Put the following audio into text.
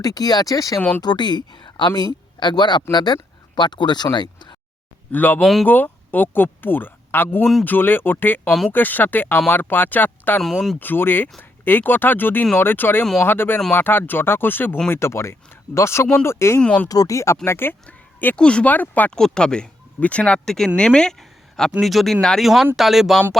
কি আছে সে মন্ত্রটি আমি একবার আপনাদের পাঠ করে শোনাই। লবঙ্গ ও কর্পূর আগুন জ্বলে ওঠে অমুকের সাথে আমার পাঁচ আত্মার মন জোরে, এই কথা যদি নড়ে চড়ে মহাদেবের মাথার জটা খসে ভূমিতে পড়ে। দর্শক বন্ধু, এই মন্ত্রটি আপনাকে 21 বার পাঠ করতে হবে। বিছানার থেকে নেমে আপনি যদি নারী হন তাহলে বাম।